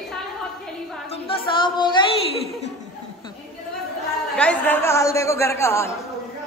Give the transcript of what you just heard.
तुम तो साफ हो गई। गाइस घर का हाल देखो, घर का हाल।